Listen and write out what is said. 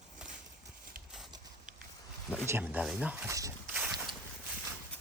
No idziemy dalej, no chodźcie.